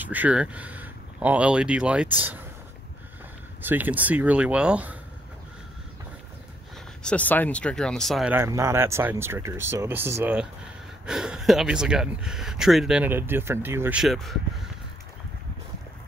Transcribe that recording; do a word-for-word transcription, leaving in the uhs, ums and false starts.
For sure. All L E D lights, so you can see really well. It says Sydenstricker on the side. I am not at Sydenstricker, so this is a obviously gotten traded in at a different dealership.